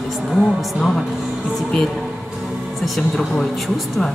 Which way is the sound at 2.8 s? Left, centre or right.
Centre.